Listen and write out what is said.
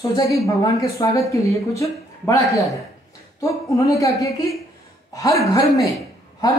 सोचा कि भगवान के स्वागत के लिए कुछ बड़ा किया जाए। तो उन्होंने क्या किया कि हर घर में, हर